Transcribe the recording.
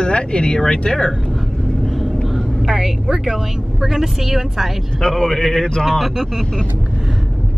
That idiot right there. All right, we're going. We're gonna see you inside. Oh, it's on.